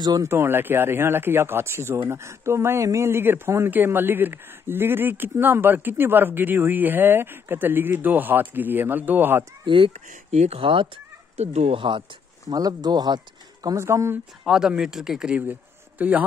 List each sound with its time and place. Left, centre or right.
0.2 s speech: right
9.7 s speech: right
12.4 s speech: right
13.7 s speech: right
14.4 s speech: centre
16.0 s speech: right